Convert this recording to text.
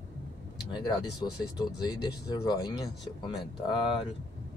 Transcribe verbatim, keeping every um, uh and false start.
Eu agradeço vocês todos aí, deixa seu joinha, seu comentário.